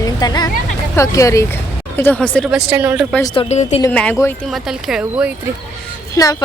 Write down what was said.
ತನ ಹೋಗ್ಯವ್ರಿ. ಈಗ ಇದು ಹೊಸರು ಬಸ್ ಸ್ಟ್ಯಾಂಡ್ ನೋಡ್ರಿ, ಫಸ್ಟ್ ದೊಡ್ಡದೈತಿ. ಇಲ್ಲಿ ಮ್ಯಾಗೂ ಐತಿ ಮತ್ತು ಅಲ್ಲಿ ಕೆಳಗೂ ಐತ್ರಿ. ನಾ.